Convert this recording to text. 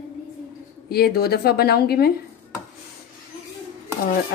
ये 2 दफ़ा बनाऊंगी मैं। और।